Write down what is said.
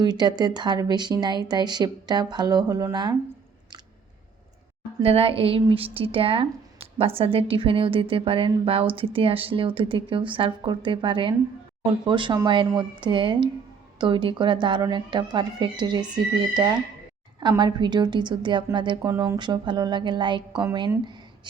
দুইটাতে ধার বেশি নাই, তাই শেপটা ভালো হলো না। আপনারা এই মিষ্টিটা বাচ্চাদের টিফিনেও দিতে পারেন বা অতিথি আসলে অতিথিকেও সার্ভ করতে পারেন। অল্প সময়ের মধ্যে তৈরি করা দারুণ একটা পারফেক্ট রেসিপি এটা। আমার ভিডিওটি যদি আপনাদের কোনো অংশ ভালো লাগে, লাইক, কমেন্ট।